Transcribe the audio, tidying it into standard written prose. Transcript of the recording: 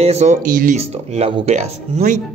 Eso y listo, la bugueas. No hay